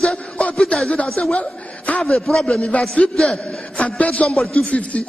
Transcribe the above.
Say, oh, Peter, I said, well, I have a problem. If I sleep there and pay somebody 250,